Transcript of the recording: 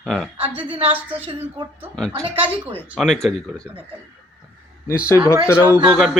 আর যেদিন আসতো সেদিন করতো। অনেক কাজই করেছে। অনেক কাজই করেছেন। অনেক কাজই। তারপরে নিশ্চয়ই ভক্তরাও উপকার।